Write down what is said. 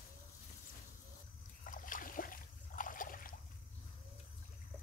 (no speech)